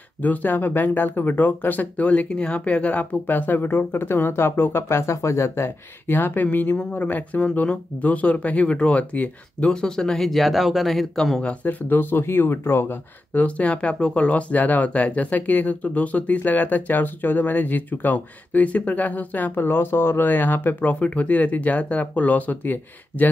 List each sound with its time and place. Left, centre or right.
0.2 s speech: left
4.8 s speech: left
6.0 s speech: left
9.6 s speech: centre
11.6 s speech: left
13.3 s speech: left